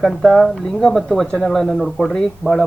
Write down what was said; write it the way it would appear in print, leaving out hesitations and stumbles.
ಲಿಂಗ ಮತ್ತು ವಚನಗಳನ್ನು ನೋಡ್ಕೊಳ್ರಿ, ಬಹಳ.